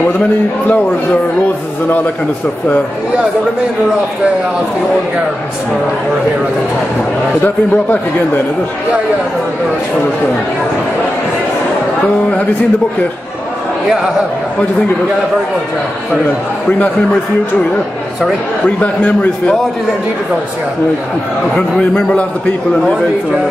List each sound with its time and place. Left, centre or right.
7.4 s a man's voice: left
18.8 s a man's voice: left